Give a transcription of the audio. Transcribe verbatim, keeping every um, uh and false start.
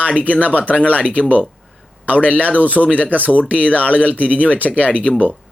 അടിക്കുന്ന പത്രങ്ങൾ അടിക്കുമ്പോൾ അവിടെ എല്ലാ ദിവസവും ഇതൊക്കെ സോർട്ട് ചെയ്ത് ആളുകൾ തിരിഞ്ഞു വെച്ചൊക്കെ അടിക്കുമ്പോൾ.